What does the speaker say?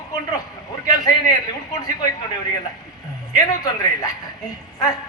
ಹುಡ್ಕೊಂಡ್ರು ಅವ್ರ ಕೆಲಸ ಏನೇ ಇರಲಿ, ಹುಡ್ಕೊಂಡು ಸಿಕ್ಕೋಯ್ತು ನೋಡಿ ಅವರಿಗೆಲ್ಲ, ಏನೂ ತೊಂದರೆ ಇಲ್ಲ.